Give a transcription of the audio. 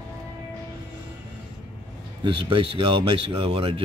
This is basically what I